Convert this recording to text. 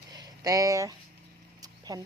แต่แผ่น